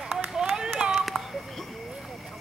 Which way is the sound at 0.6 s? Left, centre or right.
Centre.